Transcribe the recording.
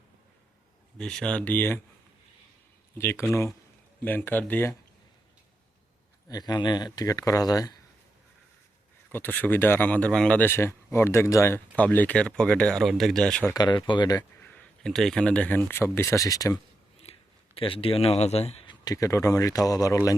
Visa দিয়ে যে কোনো ব্যাংকার দিয়ে এখানে টিকিট করা যায়। কত সুবিধা। আর আমাদের বাংলাদেশে অর্ধেক যায় পাবলিকের পকেটে আর অর্ধেক যায় সরকারের পকেটে, কিন্তু এখানে দেখেন সব visa system, cash দিয়ে নেওয়া যায়, টিকিট অটোমেটিক, তাও আবার অনলাইন।